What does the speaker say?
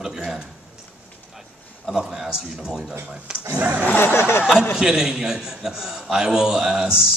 Put up your hand. I'm not going to ask you, Napoleon Dynamite. I'm kidding. I will ask.